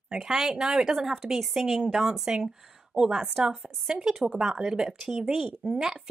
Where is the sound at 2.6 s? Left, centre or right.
Centre.